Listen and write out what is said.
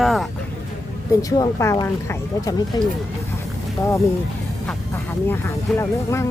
ก็ เป็นช่วงปลาวางไข่ก็จะไม่ค่อยมีนะคะก็มีผักอาหารมีอาหารให้เราเลือกมาก